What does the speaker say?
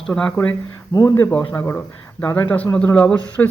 না করে মন দিয়ে পড়াশোনা করো। দাদার ক্লাস নতুন হলে অবশ্যই।